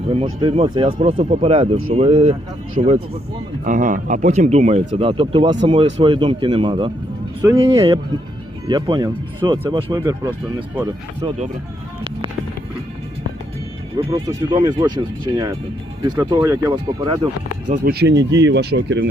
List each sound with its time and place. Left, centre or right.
0.4 s speech: centre
13.9 s speech: centre
18.0 s speech: right